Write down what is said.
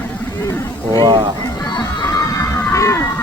Wow.